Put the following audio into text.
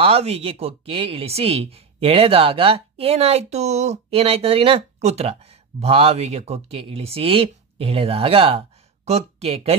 ಬಾವಿಗೆ ಕೊಕ್ಕೆ ಇಳಿಸಿ ಎಳೆದಾಗ ಏನಾಯ್ತು? ಏನಾಯ್ತು ಅಂದ್ರೆ ಏನ ಉತ್ತರ, ಬಾವಿಗೆ ಕೊಕ್ಕೆ ಇಳಿಸಿ ಎಳೆದಾಗ ಕೊಕ್ಕೆ.